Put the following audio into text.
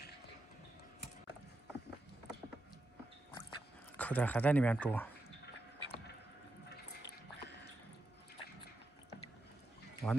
口袋还在里面煮。完。